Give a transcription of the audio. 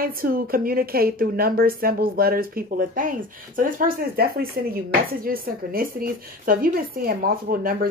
To communicate through numbers, symbols, letters, people, and things. So this person is definitely sending you messages, synchronicities. So if you've been seeing multiple numbers